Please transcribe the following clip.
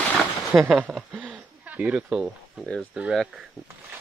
Beautiful. There's the wreck.